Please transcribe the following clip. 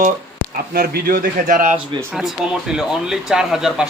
আপনার ভিডিও দেখে যারা আসবে, শুধু কমোড নিলে অনলি 4500।